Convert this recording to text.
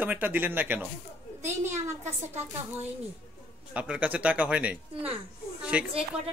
ইনকামেরটা দিলেন না কেন? দেইনি, আমার কাছে টাকা হয়নি। আপনার কাছে টাকা হয় নাই? না, আমার যে কটা।